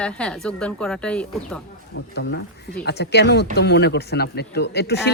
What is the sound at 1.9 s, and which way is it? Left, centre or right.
Speech, left.